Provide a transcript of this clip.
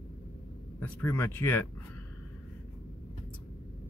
That's pretty much it.